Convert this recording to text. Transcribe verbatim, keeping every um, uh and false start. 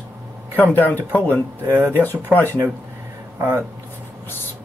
Come down to Poland, uh, they are surprised, you know, uh,